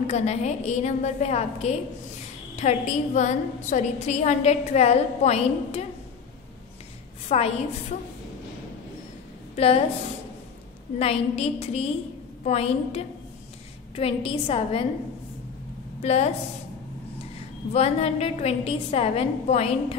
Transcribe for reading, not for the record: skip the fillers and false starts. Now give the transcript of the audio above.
करना है। ए नंबर पे है आपके 312.5 plus 93.27 plus 127.